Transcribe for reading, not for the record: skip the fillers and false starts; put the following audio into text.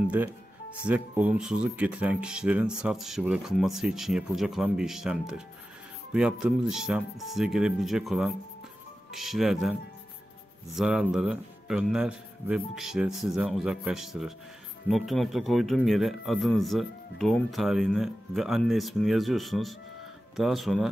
De size olumsuzluk getiren kişilerin saf dışı bırakılması için yapılacak olan bir işlemdir. Bu yaptığımız işlem size gelebilecek olan kişilerden zararları önler ve bu kişileri sizden uzaklaştırır. Nokta nokta koyduğum yere adınızı, doğum tarihini ve anne ismini yazıyorsunuz. Daha sonra